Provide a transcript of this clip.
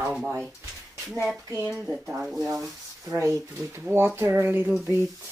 Now my napkin that I will spray it with water a little bit.